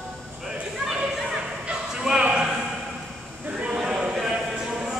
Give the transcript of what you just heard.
You gotta get back. 2 outs.